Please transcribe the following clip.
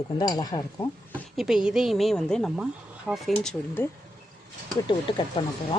வந்து அழகாக இருக்கும். இப்போ இதையுமே வந்து நம்ம ஹாஃப் இன்ச் வந்து விட்டு விட்டு கட் பண்ண போகிறோம்.